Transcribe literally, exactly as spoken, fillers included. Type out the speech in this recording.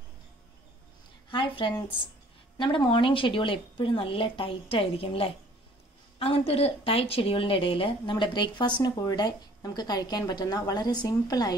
Hi friends, നമ്മുടെ morning schedule എപ്പോഴും നല്ല ടൈറ്റ് ആയിരിക്കും അല്ലേ? അങ്ങനത്തെ ഒരു ടൈറ്റ് ഷെഡ്യൂളിന്റെ ഇടയിൽ നമ്മുടെ ബ്രേക്ക്ഫാസ്റ്റിന് കൂടെ നമുക്ക് കഴിക്കാൻ പറ്റുന്ന വളരെ സിമ്പിളായി.